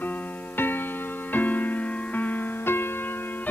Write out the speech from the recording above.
(no speech)